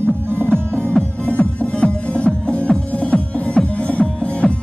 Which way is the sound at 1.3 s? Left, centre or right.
Left.